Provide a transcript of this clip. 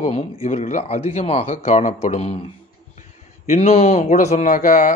இவர்களிடம் அதிகமாக காணப்படும். இன்னும் கூட சொன்னாக்கா,